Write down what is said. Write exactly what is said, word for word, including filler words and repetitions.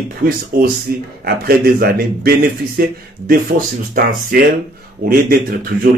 Puissent aussi, après des années, bénéficier des fonds substantiels au lieu d'être toujours.